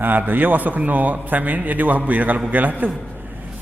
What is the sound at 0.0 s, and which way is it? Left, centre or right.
A man's voice, right.